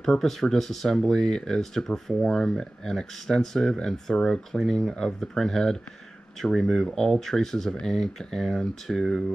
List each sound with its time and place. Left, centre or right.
0.0 s speech: centre